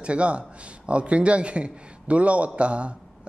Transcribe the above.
제가 굉장히 놀라웠다.